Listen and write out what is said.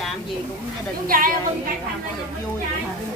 Gì cũng gia đình không được vui.